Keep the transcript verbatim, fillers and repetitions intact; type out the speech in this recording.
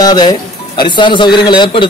അടിസ്ഥാന സൗകര്യങ്ങൾ ഏർപ്പെടുത്തി.